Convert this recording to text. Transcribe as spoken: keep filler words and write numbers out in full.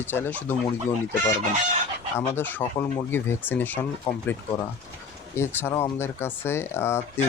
চাইলে শুধু মুরগিও নিতে পারবেন। আমাদের সকল মুরগি ভ্যাকসিনেশন কমপ্লিট করা। এছাড়াও আমাদের কাছে।